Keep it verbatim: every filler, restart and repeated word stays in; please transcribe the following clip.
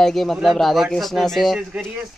आएगी, मतलब राधे कृष्णा से। मैसेज करिए।